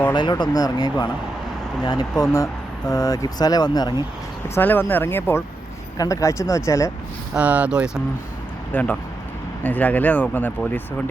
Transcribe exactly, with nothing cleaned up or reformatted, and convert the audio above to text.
കോളേജിലോട്ടൊന്ന് ഇറങ്ങിയേക്കുവാണ്. ഞാനിപ്പോൾ ഒന്ന് കിപ്സാലെ വന്ന് ഇറങ്ങി. കിപ്സാലെ വന്ന് ഇറങ്ങിയപ്പോൾ കണ്ട കാഴ്ച എന്ന് വെച്ചാൽ ദോ ഇത് കണ്ടോ, ഞാൻ ഇച്ചിരി അകലെയാണ് നോക്കുന്നത്, പോലീസ് വണ്ടി.